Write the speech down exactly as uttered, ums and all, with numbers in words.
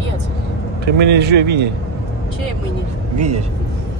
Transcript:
Pe mâine e joi, vineri. Ce e mâine? Vineri.